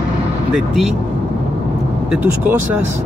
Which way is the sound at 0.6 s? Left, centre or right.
Centre.